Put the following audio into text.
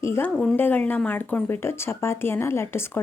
ಈಗ ಉಂಡೆಗಳನ್ನ ಮಾಡ್ಕೊಂಡ್ಬಿಟ್ಟು ಚಪಾತಿಯನ್ನು ಲಟ್ಟಿಸ್ಕೊಳ್ಳ.